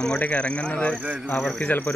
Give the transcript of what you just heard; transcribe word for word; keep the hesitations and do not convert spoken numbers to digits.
അങ്ങോട്ടേക്ക് ഇറങ്ങുന്നത് അവർക്ക് ചിലപ്പോൾ.